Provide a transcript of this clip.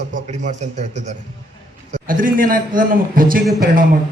ಸ್ವಲ್ಪ ಕಡಿಮೆ ಮಾಡಿಸಿ ಅಂತ ಹೇಳ್ತಿದ್ದಾರೆ. ಅದರಿಂದ ಏನಾಗ್ತದೆ, ನಮ್ಮ ತ್ವಚೆಗೆ ಪರಿಣಾಮ.